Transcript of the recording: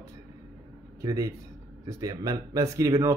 Kreditsystem. Men skriver du något